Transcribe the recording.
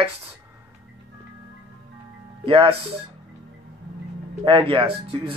Next. Yes. And yes.